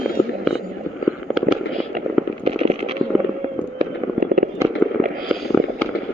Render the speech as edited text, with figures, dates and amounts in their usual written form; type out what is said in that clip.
Września.